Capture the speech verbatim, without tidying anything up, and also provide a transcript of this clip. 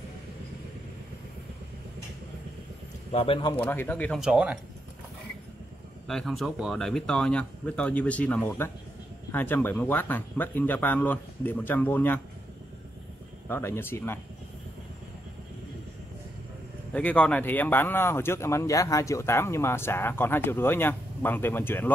Và bên hông của nó thì nó ghi thông số này. Đây thông số của đẩy Victor nha, Victor giê vê xê là một đấy, hai trăm bảy mươi oát này, made in Japan luôn, điện một trăm vôn nha. Đó, đẩy Nhật xịn này. Đấy, cái con này thì em bán hồi trước em bán giá hai triệu tám nhưng mà xả còn hai triệu rưỡi nha, bằng tiền vận chuyển luôn.